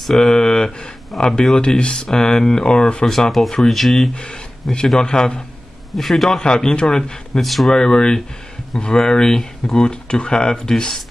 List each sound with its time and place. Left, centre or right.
0.0 s speech: centre
0.3 s speech: centre
1.1 s speech: centre
1.5 s speech: left
3.1 s speech: centre
4.1 s speech: left
5.9 s speech: centre
6.4 s speech: centre
7.3 s speech: centre
7.7 s speech: centre